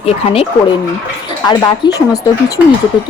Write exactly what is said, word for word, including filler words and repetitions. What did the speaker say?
এখানে করে নিই, আর বাকি সমস্ত কিছু নিচে থেকে।